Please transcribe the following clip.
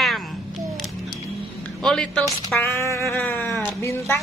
Oh, Little Star, bintang.